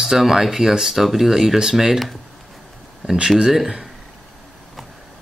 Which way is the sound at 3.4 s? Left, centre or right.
Centre.